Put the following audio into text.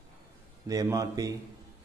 The MRP.